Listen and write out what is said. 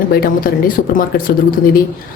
బయట అమ్ముతారండి, సూపర్ మార్కెట్స్లో దొరుకుతుంది ఇది.